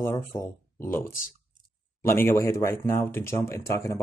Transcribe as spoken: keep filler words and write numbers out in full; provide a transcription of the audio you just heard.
Colorful loads. Let me go ahead right now to jump and talking about.